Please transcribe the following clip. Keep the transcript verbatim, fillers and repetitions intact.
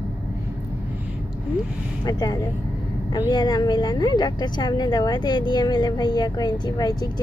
बता दो, अभी आराम मिला ना? डॉक्टर साहब ने दवा दे दी है मेरे भैया को, एंटीबायोटिक।